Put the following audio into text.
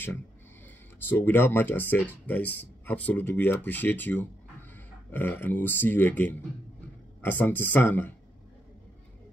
So without much I said, guys, absolutely we appreciate you, and we'll see you again. Asante sana.